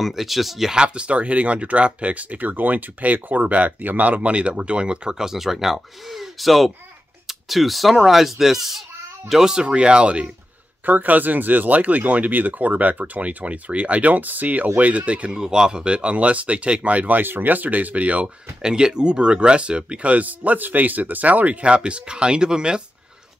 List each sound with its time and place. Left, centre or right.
0.0 s speech: centre
0.7 s speech: right
5.1 s speech: centre
9.7 s speech: right
10.9 s speech: right
15.3 s speech: centre; by 17.2 s right
17.2 s speech: right
18.2 s speech: centre